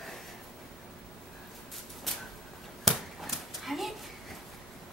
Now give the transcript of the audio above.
Darn it.